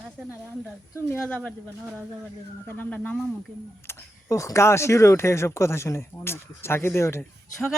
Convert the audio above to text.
আছে না, আমরা তুমিও যাবার দিবা না, ওরাও যাবার দিবা না, তাহলে আমরা নামামো কেমন? উহ, গা শিউরে ওঠে এসব কথা শুনে, ঝাঁকি দিয়ে ওঠে। সকাল।